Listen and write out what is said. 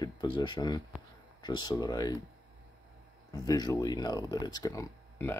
Position, just so that I visually know that it's going to match.